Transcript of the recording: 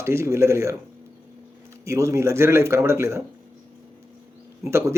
స్టేజ్కి వెళ్ళగలిగారు. ఈరోజు మీ luxury life కనబడట్లేదా? ఇంత కొద్ది.